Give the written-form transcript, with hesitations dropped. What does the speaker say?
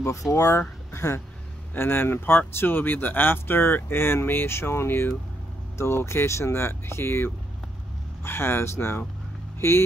Before, and then part two will be the after and me showing you the location that he has now. He